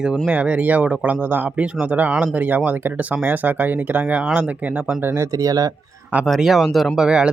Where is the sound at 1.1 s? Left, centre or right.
Right.